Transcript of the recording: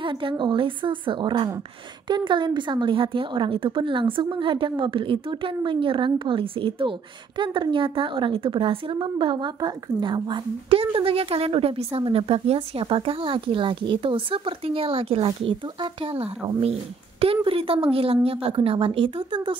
Dihadang oleh seseorang. Dan kalian bisa melihat ya, orang itu pun langsung menghadang mobil itu dan menyerang polisi itu. Dan ternyata orang itu berhasil membawa Pak Gunawan. Dan tentunya kalian udah bisa menebak ya siapakah laki-laki itu. Sepertinya laki-laki itu adalah Romi. Dan berita menghilangnya Pak Gunawan itu tentu